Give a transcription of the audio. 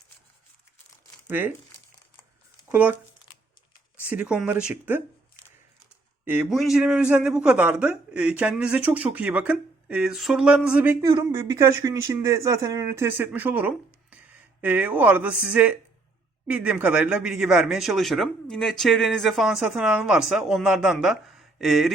Ve kulak silikonları çıktı. Bu incelememizden de bu kadardı. Kendinize çok çok iyi bakın. Sorularınızı bekliyorum. Birkaç gün içinde zaten ürünü test etmiş olurum. O arada size bildiğim kadarıyla bilgi vermeye çalışırım. Yine çevrenizde falan satın alan varsa onlardan da